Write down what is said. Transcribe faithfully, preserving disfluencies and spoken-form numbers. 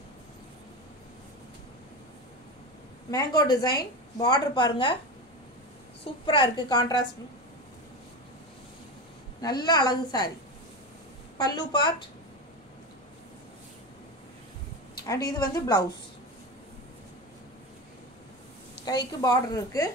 Mango design border பாருங்க, சூப்பராக இருக்குது. கான்ட்ராஸ்ட் நல்ல அழகு சாரி. பல்லு பார்ட் அண்ட் இது வந்து ப்ளவுஸ். கைக்கு பார்டர் இருக்குது.